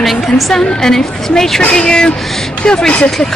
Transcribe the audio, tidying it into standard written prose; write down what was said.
And consent, and if this may trigger you, feel free to click